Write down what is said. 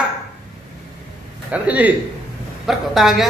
Rắn cái gì? Bắt quả tang nhá.